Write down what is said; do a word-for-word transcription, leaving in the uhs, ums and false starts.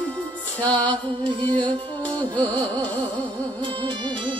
사연.